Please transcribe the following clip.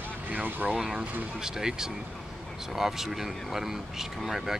grow and learn from his mistakes, and so obviously we didn't let him just come right back.